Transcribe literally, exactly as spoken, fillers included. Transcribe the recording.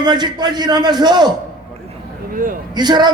얼마씩까지 남아서 이 사람.